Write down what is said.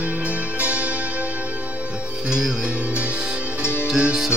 The feelings disappear.